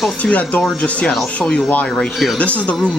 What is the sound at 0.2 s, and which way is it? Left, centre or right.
Speech, left.